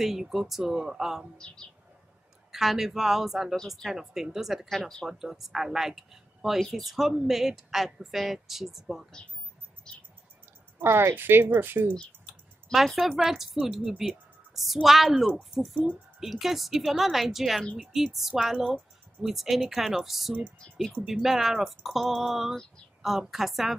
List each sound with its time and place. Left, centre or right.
0.0 s speech: centre
1.4 s speech: centre
2.5 s speech: centre
5.0 s speech: centre
9.9 s a sound: centre
10.8 s a woman's voice: right
12.7 s speech: centre